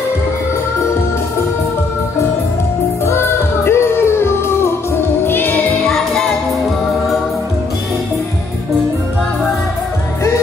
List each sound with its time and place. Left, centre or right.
3.1 s music: left
5.9 s music: centre